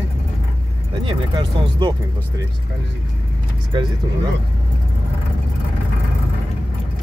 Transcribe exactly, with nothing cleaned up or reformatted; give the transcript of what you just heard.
Да не, мне кажется, он сдохнет быстрее. Скользит. Скользит уже, да?